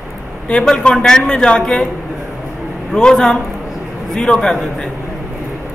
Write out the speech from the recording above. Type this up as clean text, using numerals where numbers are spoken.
Table content में जाके रोज़ हम ज़ीरो कर देते हैं।